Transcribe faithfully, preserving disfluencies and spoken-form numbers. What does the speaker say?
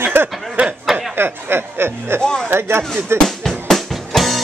I got you.